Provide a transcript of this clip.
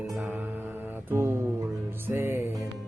라, 둘, 셋.